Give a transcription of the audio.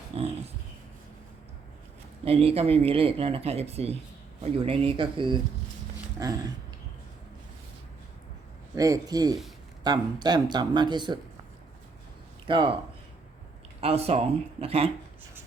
ในนี้ก็ไม่มีเลขแล้วนะคะ FC เพราะอยู่ในนี้ก็คือ เลขที่ต่ำแต้มต่ำมากที่สุด ก็ เอา2นะคะ